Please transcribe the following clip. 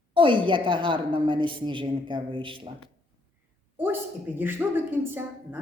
Ой, яка гарна в мене сніжинка вийшла. Ось і підійшло до кінця.